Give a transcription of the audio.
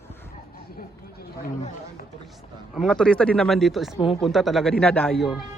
Ang mga turista din naman dito is pumupunta talaga, dinadayo.